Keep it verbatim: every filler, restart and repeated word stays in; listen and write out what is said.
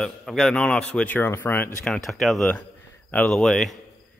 I've got an on-off switch here on the front, just kinda tucked out of the out of the way.